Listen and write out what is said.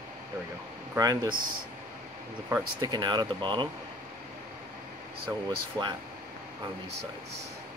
There we go. Grind this, the part sticking out at the bottom, so it was flat on these sides.